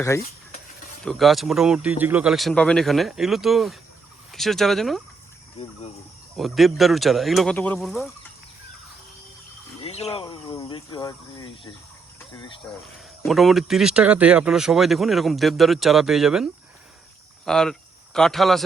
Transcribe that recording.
দেখাই। তো গাছ মোটামুটি যেগুলো কালেকশন পাবেন এখানে, এগুলো তো কিসের চারা যেন? ও দেবদারুর চারা। এগুলো কত করে পড়বে? এগুলো বিক্রি হয় 30 টাকা। মোটামুটি 30 টাকাতে আপনারা সবাই দেখুন এরকম দেবদারুর চারা পেয়ে যাবেন। আর কাঁঠাল আছে।